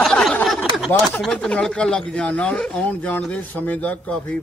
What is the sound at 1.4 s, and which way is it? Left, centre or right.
A man's voice, centre.